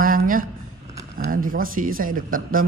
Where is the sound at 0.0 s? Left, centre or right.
Right.